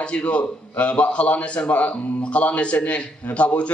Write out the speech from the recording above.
Каалаган нерсени табуу үчүн.